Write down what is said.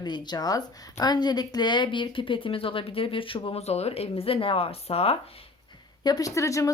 Hazırlayacağız. Öncelikle bir pipetimiz olabilir, bir çubuğumuz olur. Evimizde ne varsa. Yapıştırıcımız.